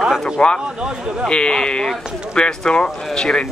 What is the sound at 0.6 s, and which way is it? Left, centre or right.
Speech, centre.